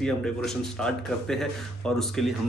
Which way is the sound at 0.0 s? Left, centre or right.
Centre.